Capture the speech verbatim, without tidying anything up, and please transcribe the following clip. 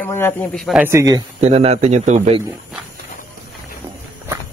Muna natin yung fish pond. Ay, sige. Tingnan natin yung tubig.